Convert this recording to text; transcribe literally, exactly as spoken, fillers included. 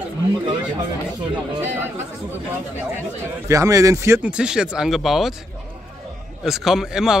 Wir haben hier den vierten Tisch jetzt angebaut. Es kommen immer